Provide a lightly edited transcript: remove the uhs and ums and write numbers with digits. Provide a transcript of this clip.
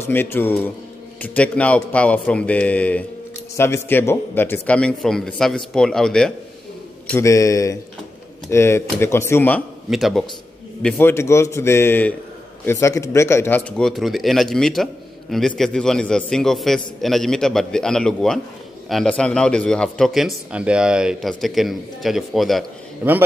Me to take now power from the service cable that is coming from the service pole out there to the consumer meter box. Before it goes to the circuit breaker, it has to go through the energy meter. In this case, this one is a single phase energy meter, but the analog one. And nowadays we have tokens, and it has taken charge of all that. Remember.